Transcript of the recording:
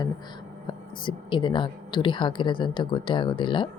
ಇದನ್ನು ತುರಿ ಹಾಕಿರೋದಂತ ಗೊತ್ತೇ ಆಗೋದಿಲ್ಲ.